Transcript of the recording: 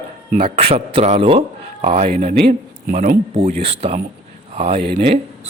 నక్షత్రాలో ఆయనని మనం పూజిస్తాము. ఆయనే.